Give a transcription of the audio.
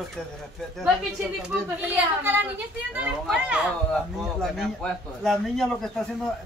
Va que chilipuco se llama. Y eso que la niña está yendo a la escuela. La niña lo que está haciendo.